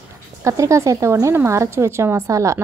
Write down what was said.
கத்திரிக்காய் சேர்த்த உடனே நம்ம அரைச்சி வச்ச மசாலா.